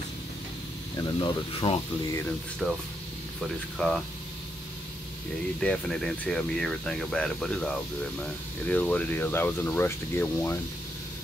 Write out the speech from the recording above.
And another trunk lid and stuff for this car. Yeah, he definitely didn't tell me everything about it, but it's all good, man. It is what it is. I was in a rush to get one.